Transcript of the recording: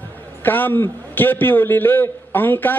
काम केपी ओलीले अहंकार।